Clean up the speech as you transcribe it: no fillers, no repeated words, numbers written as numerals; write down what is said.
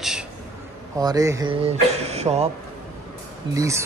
और ये है शॉप।